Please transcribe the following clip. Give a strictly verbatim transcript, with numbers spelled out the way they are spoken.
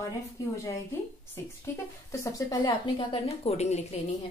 और एफ की हो जाएगी सिक्स। ठीक है, तो सबसे पहले आपने क्या करना है, कोडिंग लिख लेनी है।